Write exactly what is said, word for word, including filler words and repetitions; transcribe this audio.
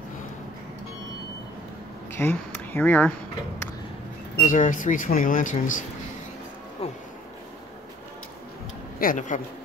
Okay, here we are. Those are our three twenty lanterns. Oh. Yeah, no problem.